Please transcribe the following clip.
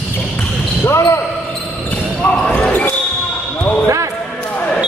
Next.